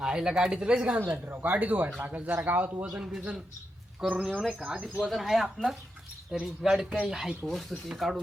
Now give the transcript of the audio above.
आईला गाडीत लयच घाण झाली राव, गाडी धुवायला लागेल जरा. गावात वजन बिजन करून येऊ नाही का? आधीच वजन आहे आपलं, तरी गाडीत काही आहे का वस्तू ते काढून.